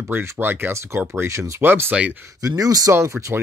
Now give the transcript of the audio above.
British Broadcasting Corporation's website, the new song for